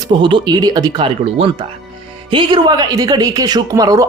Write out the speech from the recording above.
ಬಹುದು ಇಡಿ ಅಧಿಕಾರಿಗಳು ಅಂತ. ಹೀಗಿರುವಾಗ ಇದೀಗ ಡಿಕೆ ಶಿವಕುಮಾರ್ ಅವರು.